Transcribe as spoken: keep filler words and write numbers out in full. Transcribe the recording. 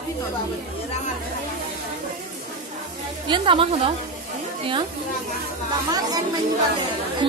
Iyan dama hodo? Iyan?